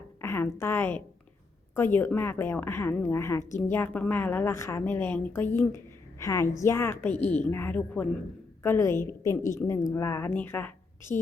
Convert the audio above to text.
อาหารใต้ ก็เยอะมากแล้ว อาหารเหนือหากินยากมากๆ แล้วราคาไม่แรงนี่ก็ยิ่งหายากไปอีกนะคะทุกคนก็เลยเป็นอีกหนึ่งร้านนี่ค่ะที่